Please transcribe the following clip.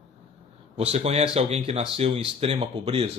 Você conhece alguém que nasceu em extrema pobreza?